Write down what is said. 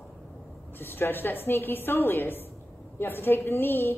To stretch that sneaky soleus, you have to take the knee